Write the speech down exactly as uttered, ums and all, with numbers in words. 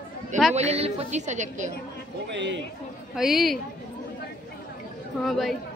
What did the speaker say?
Mobile ले पच्चीस हजार के। हई। हाँ भाई।